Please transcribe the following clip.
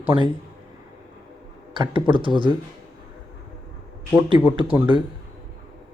விற்பனை கட்டுப்படுத்துவது, போட்டி போட்டுக்கொண்டு.